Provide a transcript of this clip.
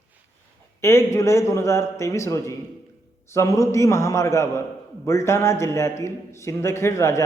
1 जुलै 2023 रोजी समृद्धी महामार्गावर बुलढाणा जिल्ह्यातील सिंदखेड राजा.